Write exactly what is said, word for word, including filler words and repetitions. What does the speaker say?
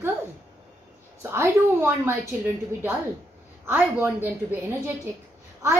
Girl. So I don't want my children to be dull. I want them to be energetic. I